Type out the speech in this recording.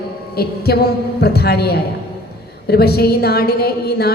ഏറ്റവും പ്രധാനിയായ, ഒരുപക്ഷെ ഈ നാടിനെ ഈ